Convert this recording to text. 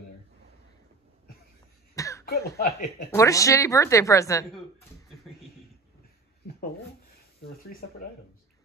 There. Quit lying. What a shitty birthday present. 2, 3. No, there were three separate items.